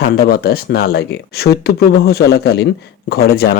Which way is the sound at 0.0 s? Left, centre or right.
Left.